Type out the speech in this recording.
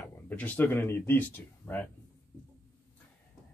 One, but you're still going to need these two, right?